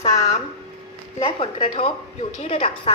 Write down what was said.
3 และผลกระทบอยู่ที่ระดับ